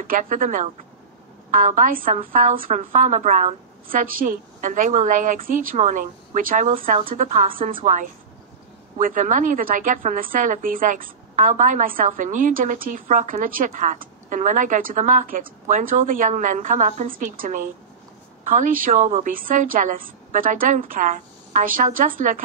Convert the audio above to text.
Get for the milk. I'll buy some fowls from Farmer Brown, said she, and they will lay eggs each morning, which I will sell to the parson's wife. With the money that I get from the sale of these eggs, I'll buy myself a new dimity frock and a chip hat, and when I go to the market, won't all the young men come up and speak to me? Polly Shaw will be so jealous, but I don't care. I shall just look